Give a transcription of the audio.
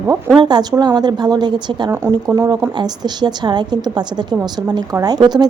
ওনার কাজগুলো আমাদের ভালো লেগেছে, কারণ উনি কোনো রকম অ্যানেস্থেশিয়া ছাড়াই কিন্তু বাচ্চাদেরকে মুসলমানি করায়। প্রথমে।